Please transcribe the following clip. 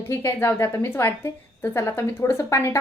ठीक आहे, जाऊ द्या, आता मीच वाटते. तर चला, आता मी थोडंसं पाणी.